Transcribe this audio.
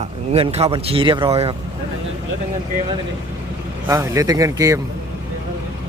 เงินเข้าบัญชีเรียบร้อยครับ เหลือแต่เงินเกมแล้วทีนี้ เหลือแต่เงินเกม